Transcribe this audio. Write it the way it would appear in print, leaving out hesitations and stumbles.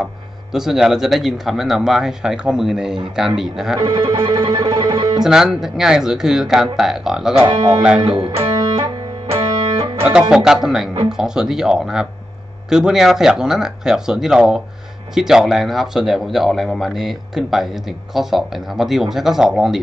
โดยส่วนใหญ่เราจะได้ยินคำแนะนำว่าให้ใช้ข้อมือในการดีดนะฮะ เพราะฉะนั้นง่ายสุดคือการแตะก่อนแล้วก็ออกแรงดู แล้วก็โฟกัสตำแหน่งของส่วนที่จะออกนะครับ คือพูดง่ายๆว่าขยับตรงนั้นนะขยับส่วนที่เราคิดจะออกแรงนะครับ ส่วนใหญ่ผมจะออกแรงประมาณนี้ขึ้นไปจนถึงข้อศอกเลยนะครับบางทีผมใช้ข้อศอกลองดีด